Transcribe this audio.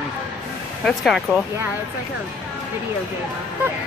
That's kind of cool. Yeah, it's like a video game over there.